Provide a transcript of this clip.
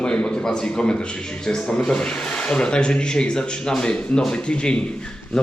Mojej motywacji i komentarz, jeśli chcesz skomentować. Dobra, także dzisiaj zaczynamy nowy tydzień.